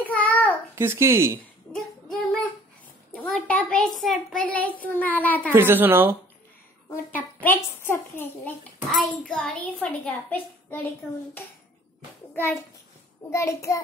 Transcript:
दिखाओ। किसकी? जो मैं मोटा पेट सर पहले सुना रहा था। फिर से सुनाओ। मोटा पेट सर पहले आई गाड़ी फट गया पेट गाड़ी का गाड़ी।